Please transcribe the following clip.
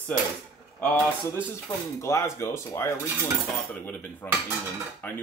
Says. So this is from Glasgow, so I originally thought that it would have been from England. I knew.